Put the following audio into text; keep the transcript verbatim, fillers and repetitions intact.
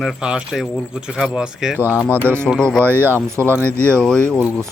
First এই ওল কচু খাবো আজকে। তো আমাদের ছোট ভাই আমসোলানি দিয়ে ওই ওলকচু।